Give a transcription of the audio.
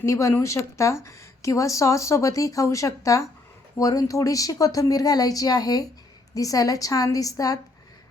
बनवू शकता किंवा सॉससोबतही खाऊ शकता. वरून थोडीशी कोथिंबीर घालायची आहे, दिसायला छान दिसतात.